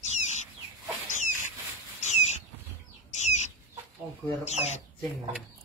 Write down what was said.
Wong gue arep mejeng.